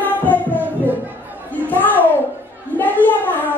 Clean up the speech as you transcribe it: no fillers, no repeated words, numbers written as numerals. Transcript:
Pepepe ikao idadi ya maha.